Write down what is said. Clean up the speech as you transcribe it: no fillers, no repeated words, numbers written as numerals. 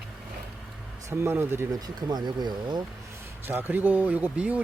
3만원 드리는 핑크 마녀고요. 자, 그리고 요거 미울.